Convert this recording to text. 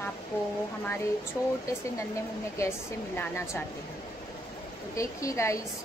आपको हमारे छोटे से नन्हे मुन्ने गेस्ट से मिलाना चाहते हैं। तो देखिए गाइस,